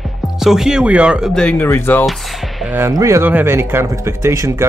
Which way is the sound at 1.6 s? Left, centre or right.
Left.